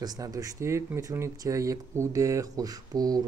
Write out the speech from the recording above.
نداشتید، می‌تونید که یک عود خوشبو.